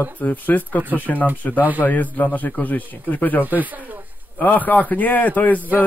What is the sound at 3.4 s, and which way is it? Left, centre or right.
Speech, right.